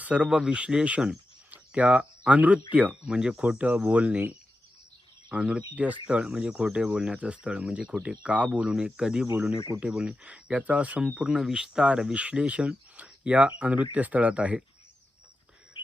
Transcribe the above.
सर्व विश्लेषण त्या अनृत्य म्हणजे खोटं बोलणे, अनृत्य स्थळ म्हणजे खोटे बोलण्याचं स्थळ, म्हणजे खोटे का बोलू नये, कधी बोलू नये, कुठे बोलू नये, याचा संपूर्ण विस्तार विश्लेषण या अनृत्य स्थळात आहे.